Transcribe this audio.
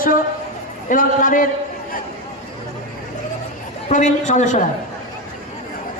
এবং ক্লাবের প্রবীণ সদস্যরা।